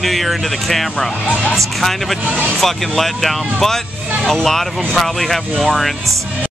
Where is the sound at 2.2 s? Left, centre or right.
Right.